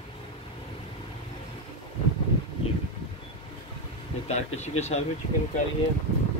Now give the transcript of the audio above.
ये तारकशी के साथ में चिकनकारी है।